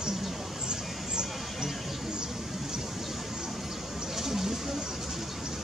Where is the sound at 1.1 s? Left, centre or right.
Centre.